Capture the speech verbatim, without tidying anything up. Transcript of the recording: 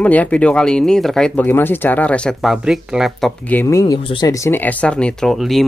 Ya, video kali ini terkait bagaimana sih cara reset pabrik laptop gaming ya, khususnya di sini Acer Nitro lima.